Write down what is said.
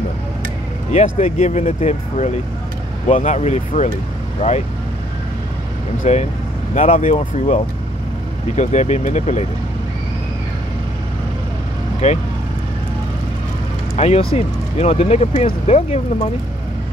Yes, they're giving it to him freely. Well, not really freely, right? You know what I'm saying? Not of their own free will, because they're being manipulated. Okay? And you'll see, you know, the Nicopeans, they'll give him the money.